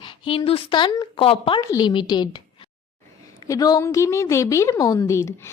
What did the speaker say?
Hindustan copper limited. Rangini দেবীর মন্দির।